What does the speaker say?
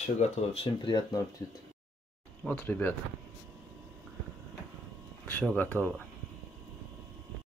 Все готово. Всем приятного аппетита. Вот, ребята, все готово.